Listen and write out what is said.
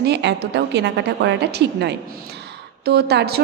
এতটাও কেনাকাটা করাটা ঠিক নয়। তো তার জন্য।